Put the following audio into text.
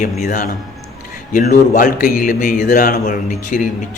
நிதானம். எல்லோர் வாழ்க்கையிலுமே எதிரானவர்கள் நிச்சயம்.